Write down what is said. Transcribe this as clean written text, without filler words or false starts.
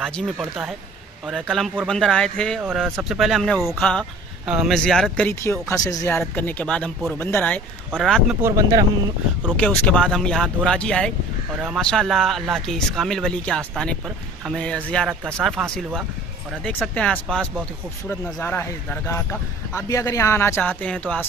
धोराजी में पड़ता है। और कल हम पोरबंदर आए थे और सबसे पहले हमने ओखा में ज़ियारत करी थी। ओखा से ज़ियारत करने के बाद हम पोरबंदर आए और रात में पोरबंदर हम रुके। उसके बाद हम यहाँ धोराजी आए और माशाअल्लाह अल्लाह के इस कामिल वली के आस्थाने पर हमें ज़ियारत का शर्फ़ हासिल हुआ। और देख सकते हैं आसपास बहुत ही खूबसूरत नज़ारा है इस दरगाह का। आप भी अगर यहाँ आना चाहते हैं तो आ।